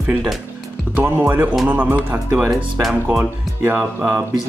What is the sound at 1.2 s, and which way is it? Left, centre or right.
Speech, centre.